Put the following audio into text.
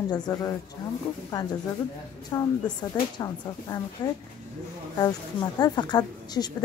5000 чанд гуфт, 5000 чанд, дусада чанд сохтан, тауш қиматтар, фақат чиш.